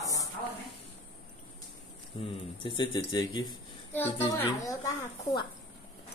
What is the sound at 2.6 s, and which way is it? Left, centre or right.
Speech, centre.